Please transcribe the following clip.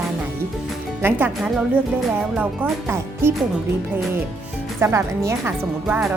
ไหน หลังจากนั้นเราเลือกได้แล้วเราก็แตะที่ปุ่ม Replay สำหรับอันนี้ค่ะ สมมุติว่าเรา